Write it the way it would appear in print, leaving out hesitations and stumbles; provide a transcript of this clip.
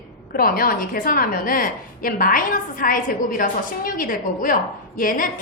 그러면 이 계산하면은 얘 마이너스 4의 제곱이라서 16이 될 거고요. 얘는.